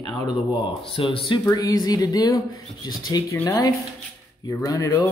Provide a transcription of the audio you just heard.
Out of the wall. So super easy to do. Just take your knife, you run it over.